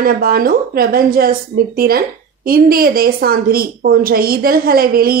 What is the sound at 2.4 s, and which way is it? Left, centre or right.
A woman's voice, right.